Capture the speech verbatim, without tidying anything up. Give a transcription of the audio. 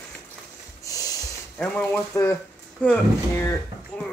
Emma with the poop here.